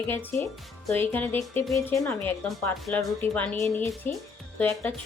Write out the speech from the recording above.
গেছি। তো এইখানে দেখতে পেয়েছেন আমি একদম পাতলা রুটি বানিয়ে নিয়েছি। তো একটা